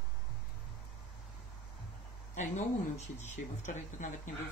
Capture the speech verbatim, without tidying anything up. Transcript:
Ej, no umył się dzisiaj, bo wczoraj to nawet nie był.